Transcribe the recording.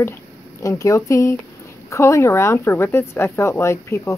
And guilty calling around for whippits. I felt like people